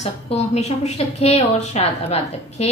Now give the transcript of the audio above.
सबको हमेशा खुश रखे और शाद आबाद रखे।